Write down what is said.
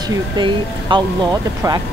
They outlawed the practice.